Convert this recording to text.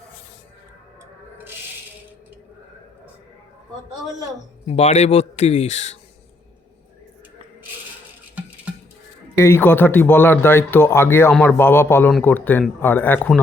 কত হলো? 12:32। এই কথাটি বলার দায়িত্ব আগে আমার বাবা পালন করতেন, আর এখন।